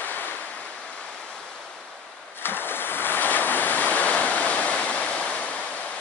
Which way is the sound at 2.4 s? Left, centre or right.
Left.